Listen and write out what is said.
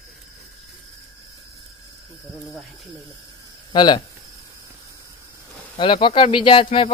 હલે હલે પકડ, બીજા હાથમાં.